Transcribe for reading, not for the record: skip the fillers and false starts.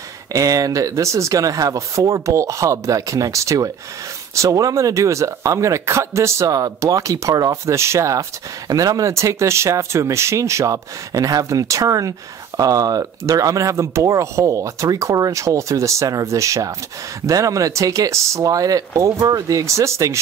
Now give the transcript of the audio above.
And this is going to have a 4-bolt hub that connects to it. So what I'm going to do is I'm going to cut this blocky part off this shaft, and then I'm going to take this shaft to a machine shop and have them turn, I'm going to have them bore a hole, a 3/4 inch hole through the center of this shaft. Then I'm going to take it, slide it over the existing